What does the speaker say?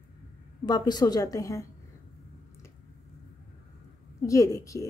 वापस हो जाते हैं। ये देखिए।